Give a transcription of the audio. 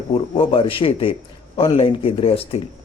व बार्शी येथे ऑनलाईन केंद्रे असतील.